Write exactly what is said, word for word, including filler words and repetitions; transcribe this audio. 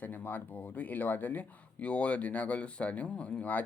ಮಾಡ್ಬೋದು. ಇಲ್ಲವಾದಲ್ಲಿ ಏಳು ದಿನಗಳು ಸಹ ನೀವು.